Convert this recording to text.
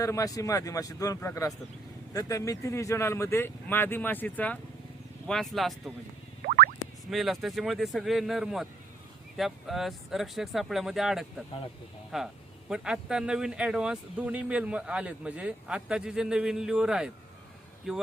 नर माशी, मादी माशी दोन प्रकार असतात. तर त्या मिथिल मध्ये मादी माशीचा वासला असतो, म्हणजे स्मेल असतो, त्याच्यामुळे ते सगळे नर मॉथ त्या रक्षक सापळ्यामध्ये अडकतात. अडकतात, हा. हा, पण आता नवीन ॲडव्हान्स दोन्ही मेल आलेत, म्हणजे आत्ताचे जे नवीन ल्युअर आहेत किंवा.